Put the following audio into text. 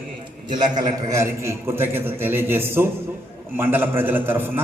జిల్లా కలెక్టర్ గారికి కృతజ్ఞత తెలియజేస్తూ మండల ప్రజల తరఫున.